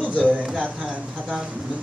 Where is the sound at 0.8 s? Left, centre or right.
Centre.